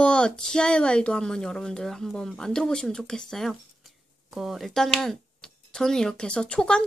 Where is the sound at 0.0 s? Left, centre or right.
Centre.